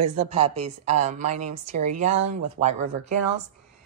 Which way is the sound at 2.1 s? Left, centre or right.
Right.